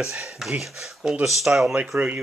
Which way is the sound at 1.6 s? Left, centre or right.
Right.